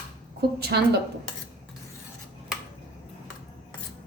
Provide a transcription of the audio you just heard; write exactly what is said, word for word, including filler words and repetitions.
खूप छान लागतो.